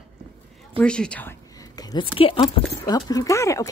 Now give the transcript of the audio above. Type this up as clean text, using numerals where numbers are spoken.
Where's your toy? Okay, let's get up. Up, you got it. Okay.